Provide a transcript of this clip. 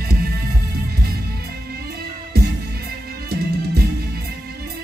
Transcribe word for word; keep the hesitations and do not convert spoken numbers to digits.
(no speech)